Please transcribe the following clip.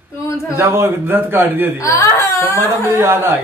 कौन सा? जब वो दरख्त काट दिया थी तो मतलब मुझे याद आ।